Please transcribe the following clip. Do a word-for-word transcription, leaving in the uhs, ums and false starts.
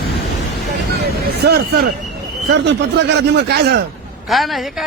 Sir, sir, sir, तुम्ही पत्रकार आहात, नेमकं काय झालं? काय नाही, हे काय.